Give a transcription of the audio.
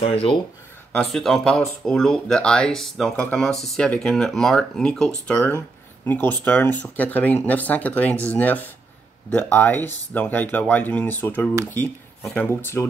Un jour. Ensuite, on passe au lot de Ice. Donc, on commence ici avec une Mark Nico Sturm. Nico Sturm sur 999 de Ice. Donc, avec le Wild du Minnesota Rookie. Donc, un beau petit lot.